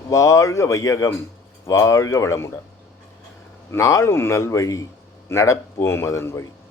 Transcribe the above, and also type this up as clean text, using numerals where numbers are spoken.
வாழ்க வையகம், வாழ்க வளமுடன். நாளும் நல்வழி நடப்போம் அதன் வழி.